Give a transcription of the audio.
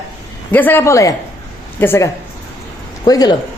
গেছে গা পলাইয়া গেছে গা, কই গেল?